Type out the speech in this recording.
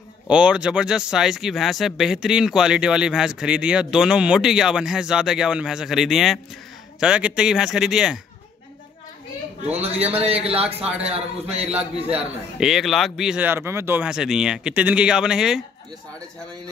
और ज़बरदस्त साइज़ की भैंस है, बेहतरीन क्वालिटी वाली भैंस खरीदी है। दोनों मोटी ज्ञावन है, ज़्यादा ज्ञावन भैंसें खरीदी हैं। चाचा कितने की भैंस खरीदी है? दोनों दिए मैंने 1,60,000 में, उसमें 1,20,000 में। 1,20,000 रुपये में दो भैंसें दी हैं। कितने दिन की ज्ञापन है ये? ये 6.5 महीने।